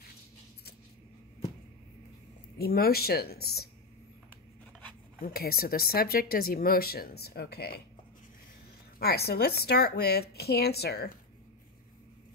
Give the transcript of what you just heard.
Emotions. Okay, so the subject is emotions. Okay. All right, so let's start with Cancer.